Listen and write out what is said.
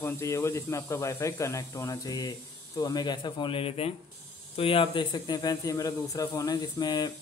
Phone चाहिए होगा जिसमें आपका वाईफाई कनेक्ट होना चाहिए। तो हम एक ऐसा फ़ोन ले लेते हैं। तो ये आप देख सकते हैं फ्रेंड्स, ये मेरा दूसरा फ़ोन है जिसमें।